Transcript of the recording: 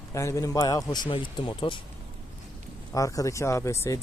Yani benim bayağı hoşuma gitti motor. Arkadaki ABS.